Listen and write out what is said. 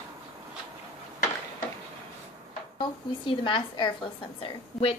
We see the mass airflow sensor, which